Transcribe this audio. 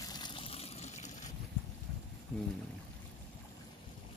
(no speech)